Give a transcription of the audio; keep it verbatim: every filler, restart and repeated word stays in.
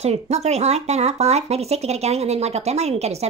To not very high, about five, maybe six to get it going, and then might drop down, might even go to seven.